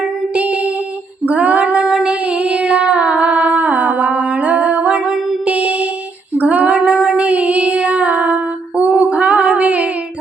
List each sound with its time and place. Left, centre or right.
0.3 s music: right
1.2 s female singing: right
5.5 s music: right
6.3 s female singing: right